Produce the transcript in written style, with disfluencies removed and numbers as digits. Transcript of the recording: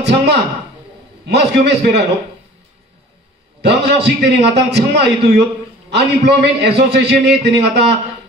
ཚང་མ་མ་སྐྱོ་མེ་སྤེ་ར་ནོག། དང་ཞག་ཞིག་ཏེ་ནེ་ང་ཏང་ཚང་མ་ཡིད་དུ་ཡོད། ཨན་ཨེམ་པློའི་མེནཊ་ཨེ་སོ་སི་ཨེ་ཤན་ནི་ཏེ་ནེ་ང་ཏང་